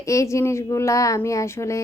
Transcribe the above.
এই জিনিসগুলা আমি আসলে